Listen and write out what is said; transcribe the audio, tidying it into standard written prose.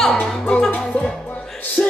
Shit.